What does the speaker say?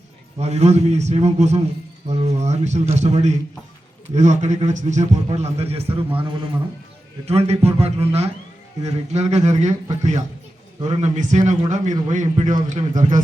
వాళ్ళు ఈరోజు మీ క్షేమం కోసం వాళ్ళు 6 నిమిషాలు కష్టపడి ఏదో అక్కడిక్కడ చిన్న చిన్న పొరపాట్లు అందరు చేస్తారు. మానవులు మనం. ఎటువంటి పొరపాట్లు ఉన్నా ఇది రెగ్యులర్గా జరిగే ప్రక్రియ. ఎవరన్నా మిస్ అయినా కూడా మీరు పోయి ఎంపీడీ ఆఫీస్లో మీరు దరఖాస్తు.